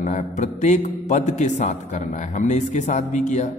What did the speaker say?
है, प्रत्येक पद के साथ करना है। हमने इसके साथ भी किया।